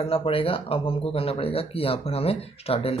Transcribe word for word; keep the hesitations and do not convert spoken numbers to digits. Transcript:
करना पड़ेगा, अब हमको करना पड़ेगा कि यहाँ पर हमें स्टार्ट।